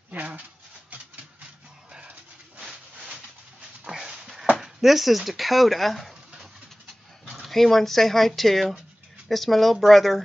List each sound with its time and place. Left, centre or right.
0.1 s dog: right
1.9 s dog: right
2.6 s a sound: centre
4.6 s speech: centre
7.3 s speech: centre